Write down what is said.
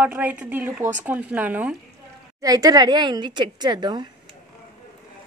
Water అయితే దీనిలో పోసుకుంటున్నాను. అయితే రెడీ అయింది, చెక్ చేద్దాం.